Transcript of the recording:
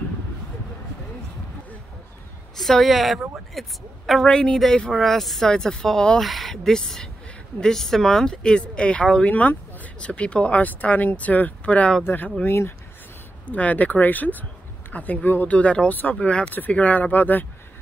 So yeah, everyone, it's a rainy day for us, so it's a fall. This month is a Halloween month, so people are starting to put out the Halloween decorations. I think we will do that also. We will have to figure out about the